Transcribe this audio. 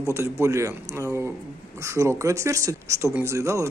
Работать более широкое отверстие, чтобы не заедало.